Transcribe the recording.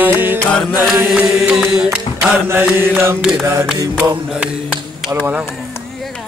Arnaye, Arnaye lambila di mbom naye.